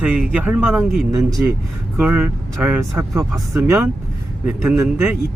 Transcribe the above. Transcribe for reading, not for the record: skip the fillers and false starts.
이게 할 만한 게 있는지 그걸 잘 살펴봤으면 됐는데.